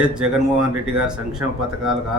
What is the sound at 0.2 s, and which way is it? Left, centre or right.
A man's voice, centre.